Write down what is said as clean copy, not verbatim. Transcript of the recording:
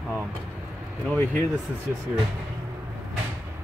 And over here, this is just your